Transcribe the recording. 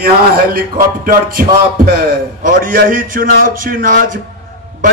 यहाँ हेलीकॉप्टर छाप है और यही चुनाव चिन्ह आज।